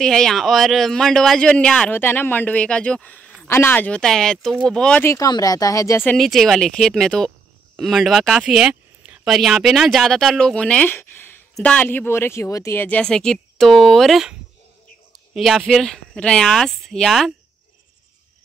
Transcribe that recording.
है यहाँ। और मंडवा जो न्यार होता है ना, मंडवे का जो अनाज होता है तो वो बहुत ही कम रहता है। जैसे नीचे वाले खेत में तो मंडवा काफ़ी है, पर यहाँ पे ना ज़्यादातर लोगों ने दाल ही बो रखी होती है, जैसे कि तोर या फिर रयास या।